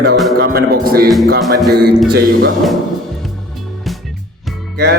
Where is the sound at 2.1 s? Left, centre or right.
Right.